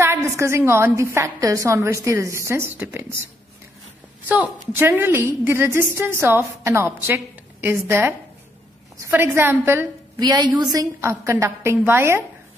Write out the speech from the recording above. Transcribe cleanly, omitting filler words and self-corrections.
Start discussing on the factors on which the resistance depends. So generally the resistance of an object is there. So for example, we are using a conducting wire.